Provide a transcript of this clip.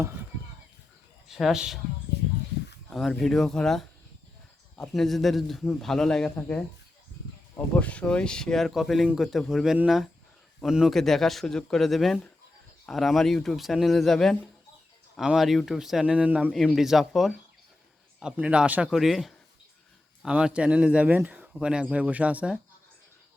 শেষ আমার ভিডিও করা। আপনি যদি ভালো লাগে থাকে অবশ্যই share copy link করতে ভুলবেন না, অন্যকে দেখার সুযোগ করে দেবেন। আর আমার ইউটিউব চ্যানেলে যাবেন, আমার ইউটিউব চ্যানেলের নাম এমডি জাফর। আপনারা আশা করি আমার চ্যানেলে যাবেন, ওখানে এক ভাই বসে আছে।